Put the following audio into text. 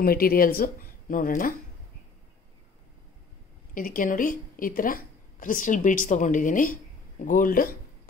Materials ನೋಡೋಣ. ಇದಕ್ಕೆ ನೋಡಿ ಈ ಥರ ಕ್ರಿಸ್ಟಲ್ ಬೀಡ್ಸ್ ತೊಗೊಂಡಿದ್ದೀನಿ, ಗೋಲ್ಡ್.